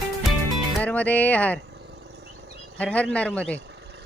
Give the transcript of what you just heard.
नर्मदे हर, हर हर नर्मदे.